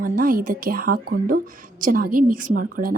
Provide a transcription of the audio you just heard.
ಇದಕ್ಕೆ ಹಾಕ್ಕೊಂಡು ಚೆನ್ನಾಗಿ ಮಿಕ್ಸ್ ಮಾಡ್ಕೊಳ್ಳೋಣ.